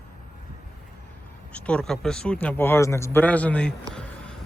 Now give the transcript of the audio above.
Шторка присутня, багажник збережений.